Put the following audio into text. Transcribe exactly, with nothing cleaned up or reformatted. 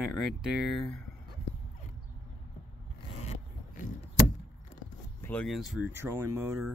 Right, right there. Plug-ins for your trolling motor.